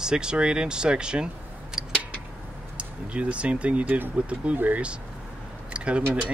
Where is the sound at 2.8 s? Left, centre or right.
Centre.